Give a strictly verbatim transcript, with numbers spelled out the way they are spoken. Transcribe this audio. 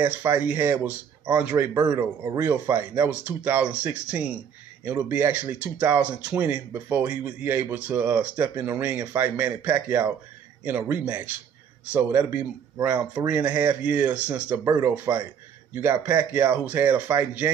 Fight he had was Andre Berto, a real fight. And that was two thousand sixteen. It'll be actually two thousand twenty before he was he able to uh, step in the ring and fight Manny Pacquiao in a rematch. So that'll be around three and a half years since the Berto fight. You got Pacquiao, who's had a fight in January.